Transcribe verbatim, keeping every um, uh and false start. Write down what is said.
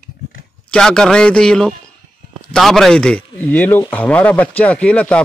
क्या कर रहे थे ये लोग? ताप रहे थे ये लोग। हमारा बच्चा अकेला ताप।